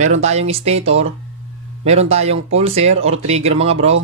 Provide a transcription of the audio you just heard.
Meron tayong stator, meron tayong pulser or trigger mga bro.